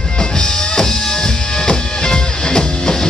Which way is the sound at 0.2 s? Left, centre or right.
Left.